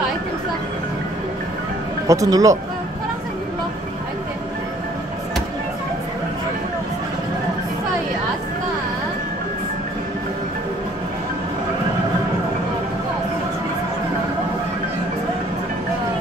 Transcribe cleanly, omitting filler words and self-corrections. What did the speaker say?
아이템 싸. 버튼 눌러. 파란색 눌러. 아이템. 사이 아싸.